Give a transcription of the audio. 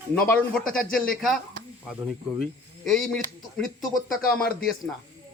নবারুণ ভট্টাচার্যের লেখা আধুনিক কবি। এই মৃত্যু উপত্যকা আমার দেশ না।